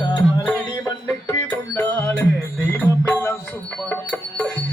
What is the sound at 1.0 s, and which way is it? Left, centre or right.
Music, left.